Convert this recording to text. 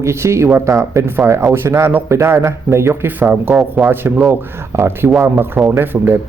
กิชิอิวาตะเป็นฝ่ายเอาชนะนกไปได้นะ ในยกที่ 3 ก็คว้าแชมป์โลก ที่ว่างมาครองได้สำเร็จ